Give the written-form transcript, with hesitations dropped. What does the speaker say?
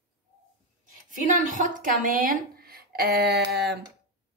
فينا نحط كمان.